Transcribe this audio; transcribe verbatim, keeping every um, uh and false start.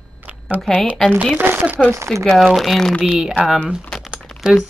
Okay, and these are supposed to go in the, um, those